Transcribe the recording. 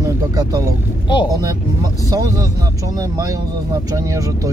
Do katalogu. O! One są zaznaczone, mają zaznaczenie, że to